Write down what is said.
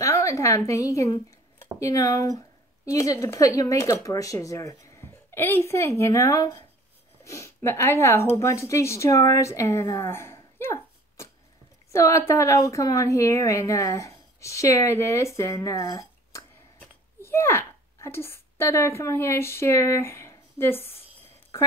Valentine thing. You can, you know, use it to put your makeup brushes or anything, you know. But I got a whole bunch of these jars, and yeah. So I thought I would come on here and share this, and yeah, I just thought I'd come on here and share this.